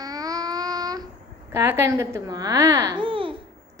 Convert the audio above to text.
காக்கான்னு கத்துமா?